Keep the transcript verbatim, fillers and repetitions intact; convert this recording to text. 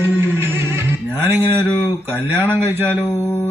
ഞാനിങ്ങനെ ഒരു കല്യാണം കഴിച്ചാലോ.